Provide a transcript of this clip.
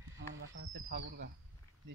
আমার বাসা হচ্ছে ঠাকুরগাঁ।